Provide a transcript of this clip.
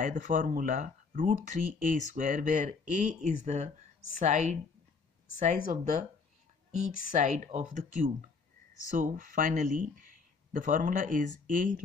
The formula root 3a square, where a is the size of the each side of the cube. So finally the formula is a.